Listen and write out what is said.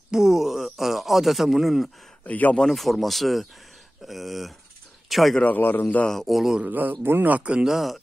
Bu adətən bunun yabanı forması çay qıraqlarında olur. Bunun haqqında.